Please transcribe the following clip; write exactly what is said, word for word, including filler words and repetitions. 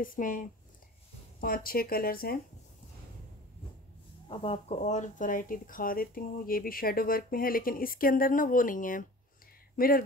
इसमें पाँच छः कलर्स हैं। अब आपको और वैरायटी दिखा देती हूँ। ये भी शेडो वर्क में है, लेकिन इसके अंदर ना वो नहीं है, मिरर।